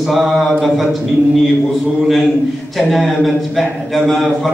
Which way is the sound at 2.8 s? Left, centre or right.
Centre.